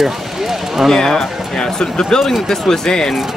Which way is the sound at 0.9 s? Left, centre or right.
Centre.